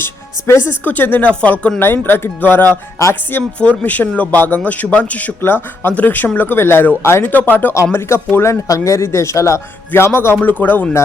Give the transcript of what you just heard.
స్పేసెస్కు చెందిన Falcon 9 rocket ద్వారా axiom 4 మిషన్లో భాగంగా శుభాంశు శుక్లా అంతరిక్షంలోకి వెళ్లారు. ఆయనతో పాటు అమెరికా, పోలాండ్, హంగేరీ దేశాల వ్యోమగాములు కూడా ఉన్నారు.